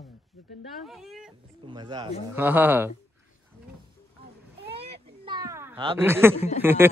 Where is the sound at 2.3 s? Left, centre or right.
Centre.